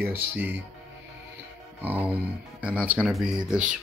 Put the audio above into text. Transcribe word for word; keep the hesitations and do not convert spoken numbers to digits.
S C, um, and that's gonna be this.